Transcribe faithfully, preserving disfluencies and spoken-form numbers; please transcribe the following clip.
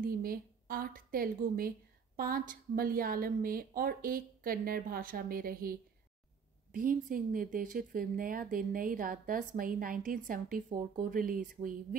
हिंदी में, आठ तेलुगु में, पाँच मलयालम में और एक कन्नड़ भाषा में रही। भीम सिंह निर्देशित फिल्म नया दिन नई रात दस मई उन्नीस सौ चौहत्तर को रिलीज हुई।